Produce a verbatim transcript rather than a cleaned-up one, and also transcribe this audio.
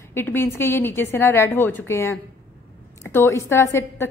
It means कि ये नीचे से ना रेड हो चुके हैं। तो इस तरह से।